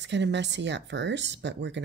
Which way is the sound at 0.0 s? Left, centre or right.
Right.